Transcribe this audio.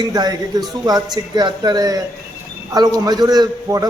થાય કે શું વાત છે કે અત્યારે આ લોકો અમારી જોડે ફોટા.